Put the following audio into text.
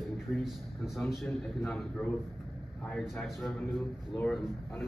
Increased consumption, economic growth, higher tax revenue, lower unemployment.